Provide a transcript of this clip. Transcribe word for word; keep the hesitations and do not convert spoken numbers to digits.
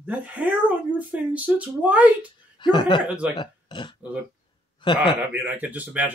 That hair on your face, it's white. Your hair. It's like, I was like, God, I mean, I could just imagine.